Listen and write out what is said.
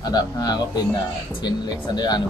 อันดับ 5 ก็เป็นเทรนต์ อเล็กซานเดอร์อาร์โน